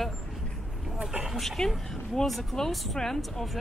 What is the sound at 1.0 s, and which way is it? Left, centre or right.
Speech, right.